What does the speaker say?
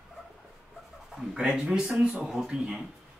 Graduations होती हैं।